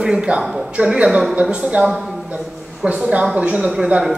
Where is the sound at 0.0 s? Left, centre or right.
Centre.